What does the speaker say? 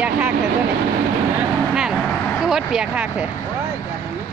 ยกคักแท้ตัวนี้ นั่น คือหดเปียกคักแท้ โอ้ย ก็ให้มัน